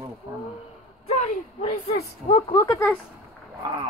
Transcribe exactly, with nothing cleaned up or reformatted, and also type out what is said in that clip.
Daddy, what is this? Look, look at this. Wow.